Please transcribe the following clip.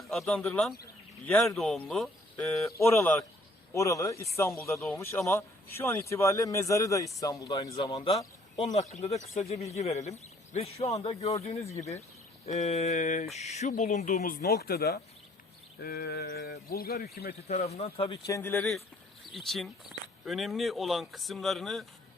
Adlandırılan yer doğumlu. Oralı İstanbul'da doğmuş ama şu an itibariyle mezarı da İstanbul'da aynı zamanda. Onun hakkında da kısaca bilgi verelim. Ve şu anda gördüğünüz gibi şu bulunduğumuz noktada Bulgar hükümeti tarafından tabii kendileri için önemli olan kısımlarını